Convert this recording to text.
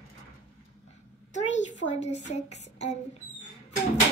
3 for the 6 and 4.